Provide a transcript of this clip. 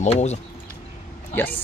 Yes.